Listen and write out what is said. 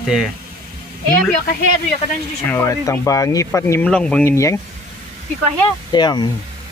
Te. Em, ïoh ka heh ruh, ïoh ka dang ju shapok. Tang ba ngi pat ngim long ba ngin ïeng. Phi kwah heh? Em.